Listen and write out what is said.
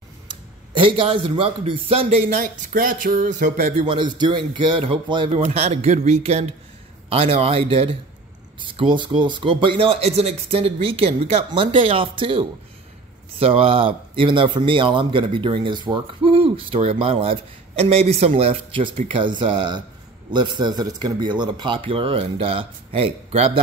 Hey guys, and welcome to Sunday Night Scratchers. Hope everyone is doing good. Hopefully everyone had a good weekend. I know I did. School, school, school. But you know what? It's an extended weekend. We got Monday off too. So even though for me, all I'm going to be doing is work. Woo-hoo, story of my life. And maybe some Lyft, just because Lyft says that it's going to be a little popular. And hey, grab that.